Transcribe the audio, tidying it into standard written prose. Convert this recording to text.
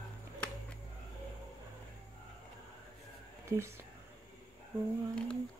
This one.